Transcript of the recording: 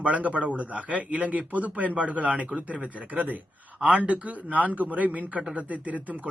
வழங்கப்பட உள்ளதாக இலங்கை பொது பயன்பாடுகள் ஆணைக்குழு தெரிவித்திருக்கிறது. ஆண்டுக்கு 4 முறை மின் கட்டணத்தை திருத்தும்.